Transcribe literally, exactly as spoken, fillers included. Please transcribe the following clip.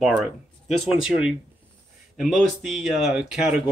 Borrowed. This one's here in most the uh, categories.